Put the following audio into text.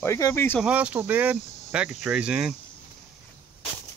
Why you gotta be so hostile, Dad? Package tray's in.